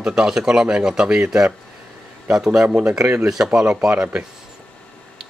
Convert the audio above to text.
Otetaan se 3/5. Tää tulee muuten grillissä paljon parempi.